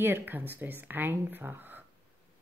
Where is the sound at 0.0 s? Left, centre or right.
Right.